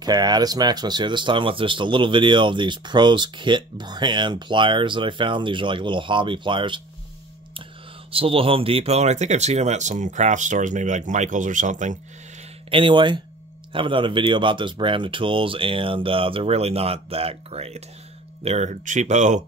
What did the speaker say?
Catus Maximus here, this time with just a little video of these Proskit brand pliers that I found. These are like little hobby pliers. Sold at Home Depot, and I think I've seen them at some craft stores, maybe like Michael's or something. Anyway, haven't done a video about this brand of tools, and they're really not that great. They're cheapo.